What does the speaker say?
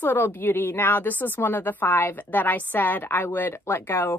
Little beauty. Now, this is one of the 5 that I said I would let go.